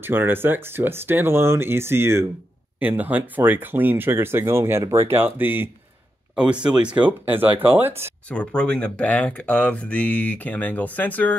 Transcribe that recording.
200SX to a standalone ECU. In the hunt for a clean trigger signal, we had to break out the OscilliScope, as I call it. So we're probing the back of the cam angle sensor.